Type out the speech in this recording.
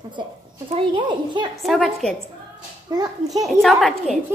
That's it. That's all you get. You can't. Sour Patch Kids. You're not. You can't eat It's Sour Patch Kids.